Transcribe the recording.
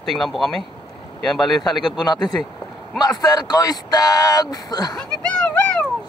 Tingnan po kami. Yan, bali sa likod po natin si Master Koistags!